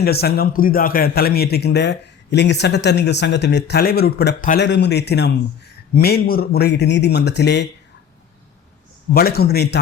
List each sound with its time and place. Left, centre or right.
0.0 s a man's voice: left
9.1 s a man's voice: left